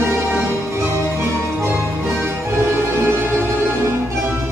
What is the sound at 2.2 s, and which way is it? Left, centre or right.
Music, right.